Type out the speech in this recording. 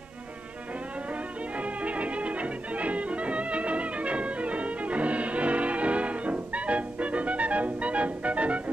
(no speech)